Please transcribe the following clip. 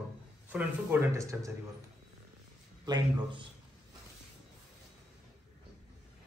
Full and full golden tested zari work, plain blouse.